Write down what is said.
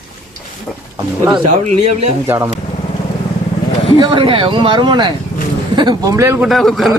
சாப்பிடலையா? இங்க பாருங்க, உங்க மருமனை பொம்பளைகள் கூட்டம் உட்கார்ந்து.